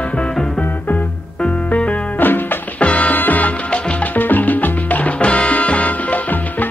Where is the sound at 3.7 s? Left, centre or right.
Left.